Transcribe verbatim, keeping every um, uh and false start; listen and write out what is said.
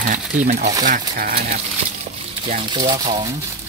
ฮะที่มันออกรากช้านะครับ อย่างตัวของ